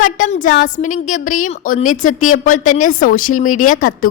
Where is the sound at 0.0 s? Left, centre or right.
Left.